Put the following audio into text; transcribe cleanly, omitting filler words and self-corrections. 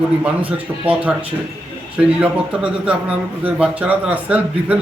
কোটি মানুষ আজকে পথ হাঁটছে, সেই নিরাপত্তাটা যাতে আপনাদের বাচ্চারা তারা সেলফ ডিফেন্স।